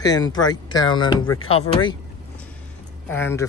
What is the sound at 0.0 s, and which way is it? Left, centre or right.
Speech, centre.